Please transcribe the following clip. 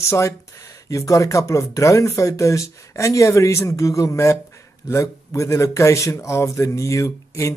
Site. You've got a couple of drone photos, and you have a recent Google map with the location of the new